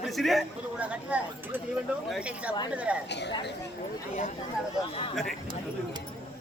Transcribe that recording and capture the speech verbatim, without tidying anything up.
சரி. புது கூட கட்டுற. என்ன செய்ய வேண்டும்? போட்டுக்கிற.